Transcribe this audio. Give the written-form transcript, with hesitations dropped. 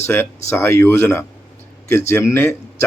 સહાય યોજના કે જેમને.